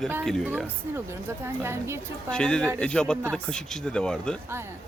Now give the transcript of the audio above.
Ben Garip geliyor ya. buna sinir oluyorum. Zaten yani bir Türk bayrağı Şeyde de yerde Eceabat'ta da sürülmez. Kaşıkçı'da da vardı. Aynen.